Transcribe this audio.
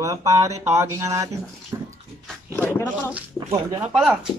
Pare, tawagin nga natin. Andiyan na pala. Oh, andiyan na pala.